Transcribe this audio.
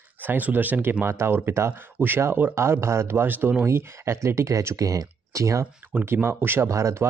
साई सुदर्शन के माता और पिता उषा और आर भारद्वाज दोनों ही एथलेटिक रह चुके हैं। जी हाँ, उनकी मां उषा भारद्वाज।